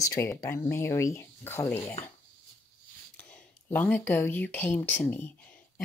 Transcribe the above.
Illustrated by Mary Collier. Long ago you came to me.